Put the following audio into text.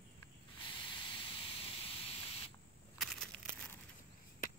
(no speech)